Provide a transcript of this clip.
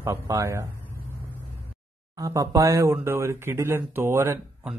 പപ്പായ. ആ പപ്പായ കൊണ്ട് ഒരു കിടിലൻ തോരൻ.